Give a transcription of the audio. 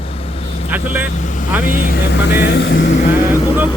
আসলে আমি মানে কোনো